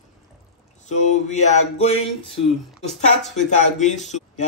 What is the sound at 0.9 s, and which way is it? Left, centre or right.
A man's voice, left.